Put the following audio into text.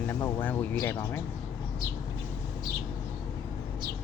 နံပါတ်1ကိုရွေးလိုက်ပါမယ်။